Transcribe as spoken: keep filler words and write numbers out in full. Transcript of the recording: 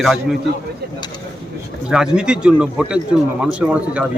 রাজনৈতিক রাজনীতির জন্য, ভোটের জন্য মানুষের মানুষের যারা।